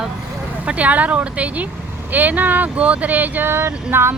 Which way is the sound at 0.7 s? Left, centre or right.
Right.